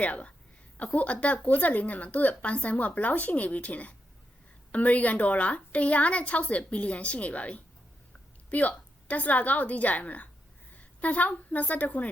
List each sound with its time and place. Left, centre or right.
0.0 s a woman's voice: left